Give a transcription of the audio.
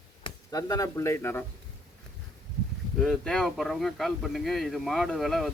சந்தன பிள்ளை நிறம். இது தேவைப்படுறவங்க கால் பண்ணுங்கள். இது மாடு விலை.